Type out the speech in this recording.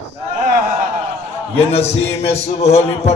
ये नसीम सुबह लिपट।